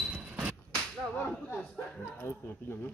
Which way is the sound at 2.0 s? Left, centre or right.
Left.